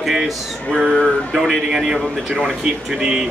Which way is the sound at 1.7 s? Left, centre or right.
Centre.